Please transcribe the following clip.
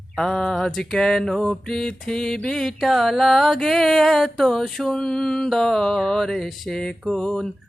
আজ কেন পৃথিবীটা লাগে এত সুন্দর, সে কোন